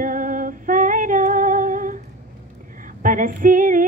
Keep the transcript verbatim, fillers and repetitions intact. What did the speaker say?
A fighter, but I see.